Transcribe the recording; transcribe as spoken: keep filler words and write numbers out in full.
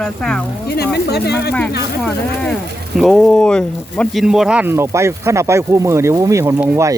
ละเสา ที่ไหนมันเบิดแล้ว มากๆเด้อพ่อเด้อ โอ้ย มันกินบ่ทันออกไปขนาดไปคู่มือนี่บ่มีหนมองไว้